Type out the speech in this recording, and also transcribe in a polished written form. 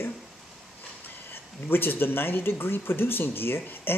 which is the 90-degree producing gear, and